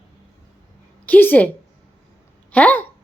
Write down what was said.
কি হইছে? হ্যাঁ?